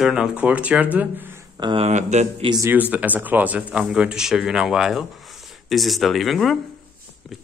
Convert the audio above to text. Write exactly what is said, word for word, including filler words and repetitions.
Internal courtyard uh, that is used as a closet. I'm going to show you in a while. This is the living room.